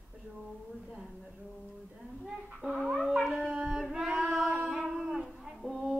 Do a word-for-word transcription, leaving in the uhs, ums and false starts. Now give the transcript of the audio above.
Roll them, roll them all around. All.